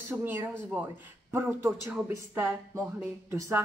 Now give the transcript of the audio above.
Osobní rozvoj, pro to, čeho byste mohli dosáhnout.